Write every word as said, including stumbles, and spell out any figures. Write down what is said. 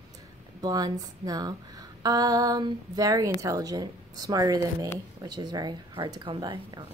Blondes, no. Um, very intelligent, smarter than me, which is very hard to come by. No.